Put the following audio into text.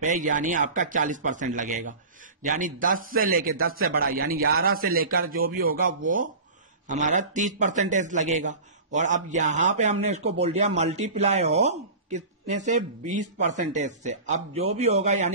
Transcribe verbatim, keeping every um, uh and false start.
पे यानी आपका चालीस परसेंट लगेगा, यानी दस से लेके दस से बड़ा यानी ग्यारह से लेकर जो भी होगा वो हमारा तीस परसेंटेज लगेगा। और अब यहां पे हमने इसको बोल दिया मल्टीप्लाई हो कितने से, बीस परसेंटेज से। अब जो भी होगा यानी।